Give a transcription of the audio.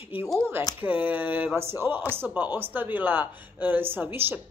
I uvek vas je ova osoba ostavila sa više.